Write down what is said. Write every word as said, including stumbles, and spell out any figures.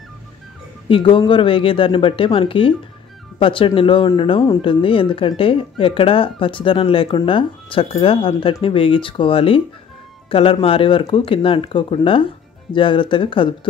ఈ గోంగూర వేగేదాన్ని బట్టే మనకి పచ్చడి నిల్వ ఉండడం ఉంటుంది. ఎందుకంటే ఎక్కడా పచ్చదనం లేకుండా చక్కగా అంతటిని వేగించుకోవాలి. కలర్ మారే వరకు కింద అంటుకోకుండా జాగ్రత్తగా కదుపుతూ.